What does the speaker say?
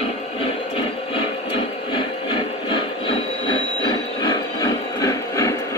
(no speech)